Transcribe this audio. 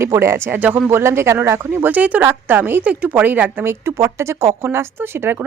পড়ে আছে। আর যখন বললাম যে কেন রাখোনি, বলছে এই তো রাখতাম, এই তো একটু পরেই রাখতাম। একটু পরটা যে কখন আসতো সেটার কোনো।